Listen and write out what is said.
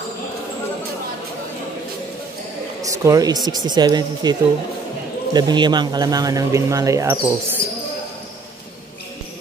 Score is 67-52. 15 ang kalamangan ng Binmaley Apples.